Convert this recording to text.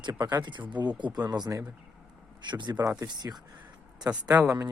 Пакетиків було куплено з ними, щоб зібрати всіх. Ця Стелла мені.